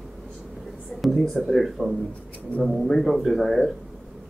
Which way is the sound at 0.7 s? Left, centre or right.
Centre.